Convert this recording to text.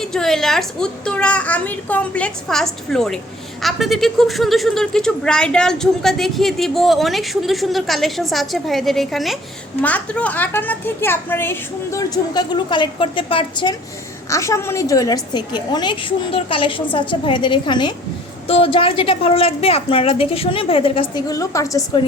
Jewellers, Uttara আমির complex, first ফ্লোরে। আপনাদেরকে খুব সুন্দর সুন্দর কিছু ব্রাইডাল ঝুমকা দেখিয়ে দিব। অনেক সুন্দর সুন্দর কালেকশনস আছে ভাইদের এখানে। মাত্র 8 আনা থেকে আপনারা এই সুন্দর ঝুমকাগুলো কালেক্ট করতে পারছেন আশামণি জুয়েলার্স থেকে। অনেক সুন্দর কালেকশনস আছে ভাইদের এখানে। তো যার যেটা ভালো লাগবে, আপনারা দেখে শুনে ভাইদের কাছ থেকে এগুলো পারচেস করে।